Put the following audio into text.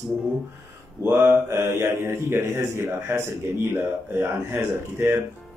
اسمه. ويعني نتيجة لهذه الأبحاث الجميلة عن هذا الكتاب.